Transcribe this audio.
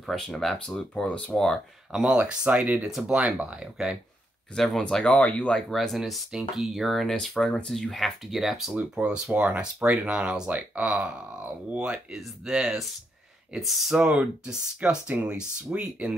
Impression of Absolute Pour Le Soir. I'm all excited. It's a blind buy, okay? Because everyone's like, oh, you like resinous, stinky, urinous fragrances. You have to get Absolute Pour Le Soir. And I sprayed it on. I was like, oh, what is this? It's so disgustingly sweet in